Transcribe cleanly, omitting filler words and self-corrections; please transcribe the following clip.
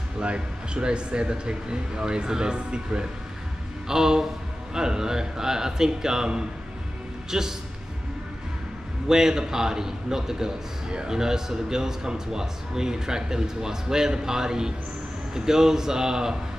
Like, should I say the technique or is it a secret? Oh, I don't know. I think just we're the party, not the girls. You know, so the girls come to us. We attract them to us. We're the party. The girls are.